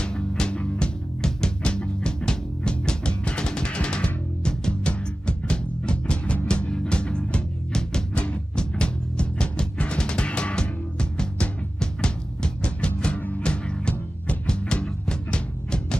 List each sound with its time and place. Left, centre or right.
0.0 s music: centre